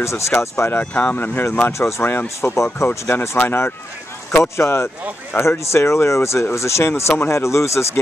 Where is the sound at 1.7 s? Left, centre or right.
Left.